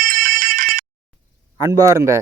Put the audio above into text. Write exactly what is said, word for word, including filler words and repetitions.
அன்பார்ந்த.